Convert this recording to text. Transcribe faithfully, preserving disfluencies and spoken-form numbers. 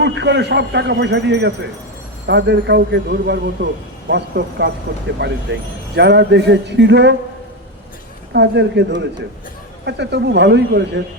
লুট করে সব টাকা পয়সা নিয়ে গেছে, তাদের কাউকে ধরবার মতো বাস্তব কাজ করতে পারেন নাই। যারা দেশে ছিল তাদেরকে ধরেছে। আচ্ছা, তবু ভালোই করেছে।